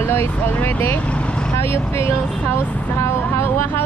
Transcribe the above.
Lois already. How you feel? How